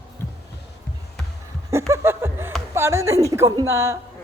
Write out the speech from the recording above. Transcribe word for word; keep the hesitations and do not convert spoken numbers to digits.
빠른 애니 겁나.